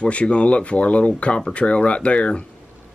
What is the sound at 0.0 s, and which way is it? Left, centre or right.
Speech, left.